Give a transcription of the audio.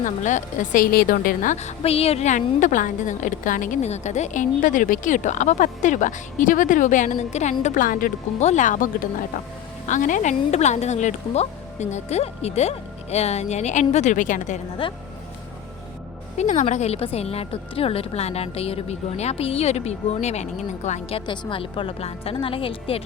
നമ്മൾ സെയിൽ ചെയ്തുകൊണ്ടിരുന്നത്. അപ്പോൾ ഈ ഒരു 2 പ്ലാന്റ് നിങ്ങൾ എടുക്കുകയാണെങ്കിൽ നിങ്ങൾക്കത് 80 രൂപയ്ക്ക് കിട്ടും. അപ്പോൾ 10 രൂപ 20 രൂപയാണ് നിങ്ങൾക്ക് 2 പ്ലാന്റ് എടുക്കുമ്പോൾ ലാഭം കിട്ടുന്നത് കേട്ടോ. അങ്ങനെ 2 പ്ലാന്റ് നിങ്ങൾ എടുക്കുമ്പോൾ നിങ്ങൾക്ക് ഇത് ഞാൻ 80 രൂപയ്ക്കാണ് തരുന്നത്. പിന്നെ നമ്മുടെ കയ്യിലിപ്പോൾ സെയിലിനായിട്ട് ഒത്തിരി ഉള്ളൊരു പ്ലാന്റാണ് കേട്ടോ ഈ ഒരു ബിഗോണിയ. അപ്പോൾ ഈ ഒരു ബിഗോണിയ വേണമെങ്കിൽ നിങ്ങൾക്ക് വാങ്ങിക്കാം. അത്യാവശ്യം വലിപ്പമുള്ള പ്ലാന്റ്സാണ്, നല്ല ഹെൽത്തി ആയിട്ടുള്ള.